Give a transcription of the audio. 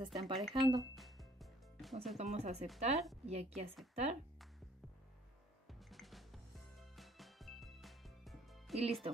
Se está emparejando. Entonces vamos a aceptar y aquí aceptar. Y listo.